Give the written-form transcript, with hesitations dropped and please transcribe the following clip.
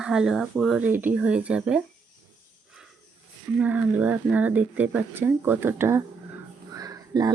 হালুয়া পুরো রেডি হয়ে যাবে। হালুয়া আপনারা দেখতে পাচ্ছেন কতটা লাল।